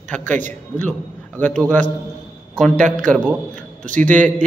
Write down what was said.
ठकै छै, बुझलो। अगर तू ओकरा कॉन्टैक्ट करबो तो सीधे।